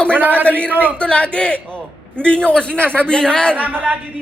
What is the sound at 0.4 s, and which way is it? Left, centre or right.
Speech, left.